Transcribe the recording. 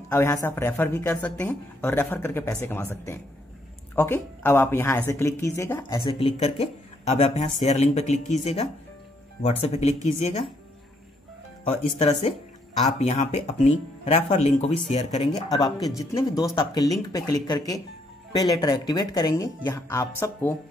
अब यहाँ से आप रेफर भी कर सकते हैं और रेफर करके पैसे कमा सकते हैं। ओके, अब आप यहाँ ऐसे क्लिक कीजिएगा, ऐसे क्लिक करके अब आप यहाँ शेयर लिंक पे क्लिक कीजिएगा, व्हाट्सएप पे क्लिक कीजिएगा और इस तरह से आप यहाँ पे अपनी रेफर लिंक को भी शेयर करेंगे। अब आपके जितने भी दोस्त आपके लिंक पे क्लिक करके पे लेटर एक्टिवेट करेंगे, यहाँ आप सबको